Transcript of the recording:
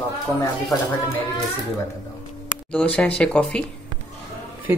तो आपको मैं अभी फटाफट मेरी रेसिपी बताता हूँ। 2 सैशे कॉफ़ी, फिर।